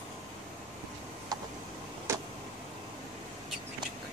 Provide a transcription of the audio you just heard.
(no speech)